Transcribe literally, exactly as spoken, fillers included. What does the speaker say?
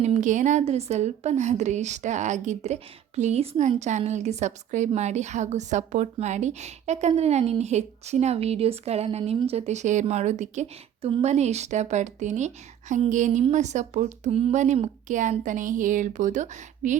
ನಿಮಗೇನಾದರೂ ಸ್ವಲ್ಪನಾದರೂ ಇಷ್ಟ ಆಗಿದ್ದರೆ ಪ್ಲೀಸ್ ನನ್ನ ಚಾನಲ್ಗೆ ಸಬ್ಸ್ಕ್ರೈಬ್ ಮಾಡಿ ಹಾಗೂ ಸಪೋರ್ಟ್ ಮಾಡಿ. ಯಾಕಂದರೆ ನಾನು ಇನ್ನು ಹೆಚ್ಚಿನ ವೀಡಿಯೋಸ್ಗಳನ್ನು ನಿಮ್ಮ ಜೊತೆ ಶೇರ್ ಮಾಡೋದಕ್ಕೆ ತುಂಬಾ ಇಷ್ಟಪಡ್ತೀನಿ. ಹಾಗೆ ನಿಮ್ಮ ಸಪೋರ್ಟ್ ತುಂಬಾ ಮುಖ್ಯ ಅಂತಲೇ ಹೇಳ್ಬೋದು.